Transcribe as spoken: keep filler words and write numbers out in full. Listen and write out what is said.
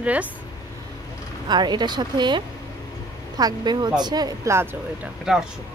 Dress. আর এটার সাথে থাকবে হচ্ছে প্লাজো। এটা এটা আটশো।